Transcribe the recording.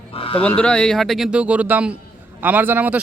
তো বন্ধুরা, এই হাটে কিন্তু গরুর দাম আমার জানা মতো।